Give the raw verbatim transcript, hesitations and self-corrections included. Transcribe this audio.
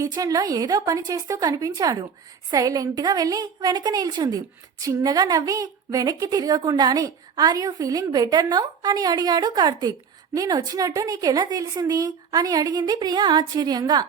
కిచెన్లో ఏదో పని చేస్తూ కనిపించాడు. సైలెంట్గా వెళ్ళి వెనక నిల్చుంది. చిన్నగా నవ్వి వెనక్కి తిరగకుండానే "Are you feeling better now?" అని అడిగాడు కార్తీక్. నేను వచ్చినట్టు నీకెలా తెలిసింది అని అడిగింది ప్రియ ఆశ్చర్యంగా.